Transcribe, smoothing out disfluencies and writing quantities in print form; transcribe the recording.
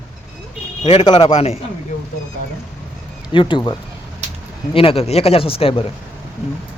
Red colour આપવાને. YouTuber એના 1000 subscriber.